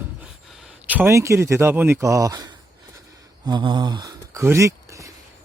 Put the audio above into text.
초행길이 되다 보니까 거리